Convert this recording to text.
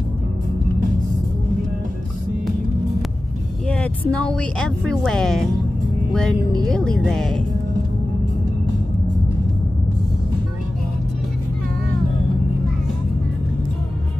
Yeah, it's snowy everywhere. We're nearly there.